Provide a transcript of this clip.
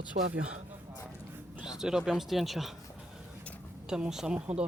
Wrocławia. Wszyscy robią zdjęcia temu samochodowi.